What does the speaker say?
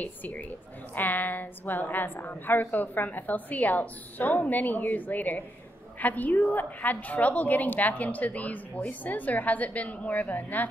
Series, as well as Haruko from FLCL so many years later. Have you had trouble getting back into these voices, or has it been more of a